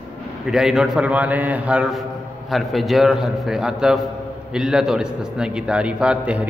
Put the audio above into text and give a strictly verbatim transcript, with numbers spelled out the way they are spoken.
Diary note फरमा लें। हर्फ, हर्फ जर, हर्फ अतफ़, इल्लत और इस्तिस्ना की तारीफ़ात तहरीर।